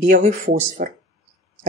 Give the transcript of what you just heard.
Белый фосфор.